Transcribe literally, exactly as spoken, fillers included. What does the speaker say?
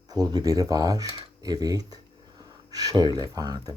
Pul biberi var. Evet. Şöyle efendim.